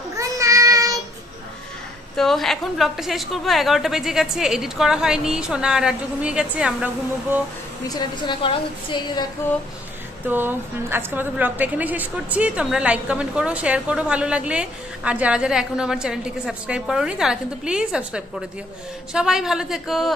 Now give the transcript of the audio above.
তো এখন ব্লগটা শেষ করবো, 11টা বেজে গেছে, এডিট করা হয়নি, সোনা আর আর্য ঘুমিয়ে গেছে, আমরা ঘুমোবো, বিছানা টিছানা করা হচ্ছে, এই যে দেখো। তো আজকের মতো ব্লগটা এখানে শেষ করছি। তোমরা লাইক কমেন্ট করো, শেয়ার করো ভালো লাগলে, আর যারা যারা এখনো আমার চ্যানেলটিকে সাবস্ক্রাইব করোনি তারা কিন্তু প্লিজ সাবস্ক্রাইব করে দিও। সবাই ভালো থেকো।